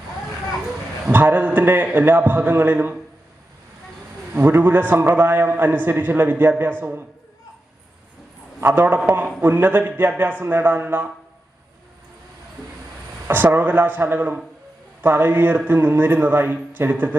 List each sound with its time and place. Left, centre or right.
1.1 s a man's voice: right
4.4 s a man's voice: right
8.6 s a man's voice: right
13.2 s a man's voice: right